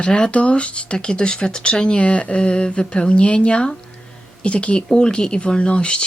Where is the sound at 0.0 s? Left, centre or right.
Left.